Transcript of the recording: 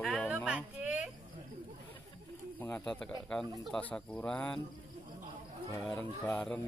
Yono mengadakan tasakuran bareng-bareng.